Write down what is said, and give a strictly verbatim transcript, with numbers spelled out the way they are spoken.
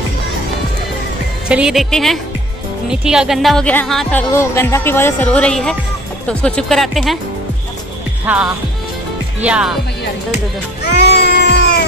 चलिए देखते हैं, मीठी का गंदा हो गया हाथ और वो गंदा की वजह से रो रही है, तो उसको चुप कराते हैं। हाँ या दो दो दो।